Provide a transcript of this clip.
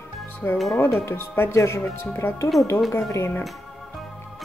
своего рода, то есть поддерживать температуру долгое время.